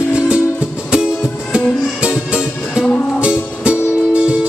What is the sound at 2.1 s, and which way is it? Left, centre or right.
Music, centre.